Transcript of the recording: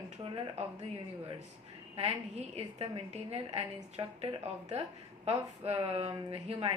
Controller of the universe, and he is the maintainer and instructor of humanity.